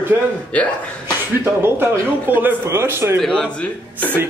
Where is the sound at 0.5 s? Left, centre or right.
Centre.